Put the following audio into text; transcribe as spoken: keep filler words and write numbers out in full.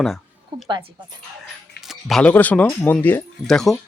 না। খুব বাজে কথা। ভালো করে শোনো মন দিয়ে, দেখো।